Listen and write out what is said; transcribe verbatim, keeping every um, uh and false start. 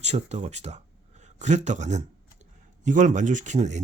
치였다고 합시다. 그랬다가는 이걸 만족시키는.